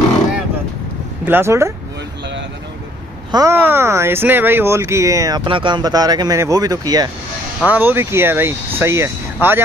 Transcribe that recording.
Glass holder? हाँ, इसने भाई होल किए हैं, अपना काम बता रहा है कि मैंने वो भी तो किया है। हाँ वो भी किया है भाई, सही है। आज।